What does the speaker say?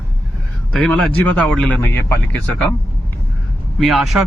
तर हे मला अजिबात आवडलेलं नाहीये पालिकेचं काम. मी आशा.